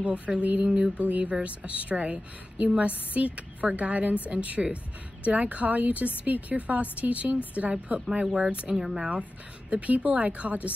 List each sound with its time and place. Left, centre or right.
0.4 s speech: right
0.7 s speech: right
0.9 s speech: right
9.7 s speech: right